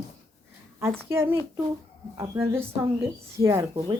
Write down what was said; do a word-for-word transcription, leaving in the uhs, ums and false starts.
আজকে আমি একটু আপনাদের সঙ্গে শেয়ার করব।